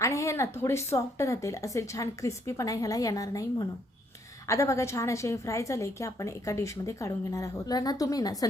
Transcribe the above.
आणि हे ना थोडे सॉफ्ट राहतील, असे छान क्रिस्पीपणा ह्याला येणार नाही म्हणून. आता बघा, छान असे फ्राय झाले की आपण एका डिशमध्ये काढून घेणार आहोत. मुलांना तुम्ही ना.